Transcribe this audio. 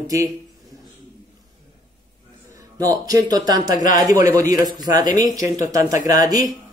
No, 180 gradi, volevo dire, scusatemi, 180 gradi.